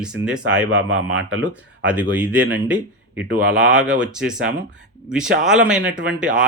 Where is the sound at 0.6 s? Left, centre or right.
Right.